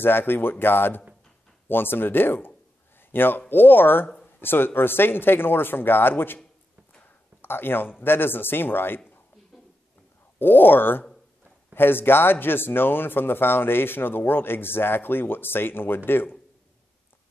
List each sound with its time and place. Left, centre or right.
0.0 s speech: left
7.4 s speech: left
10.4 s speech: left